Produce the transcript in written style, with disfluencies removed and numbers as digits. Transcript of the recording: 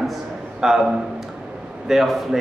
They are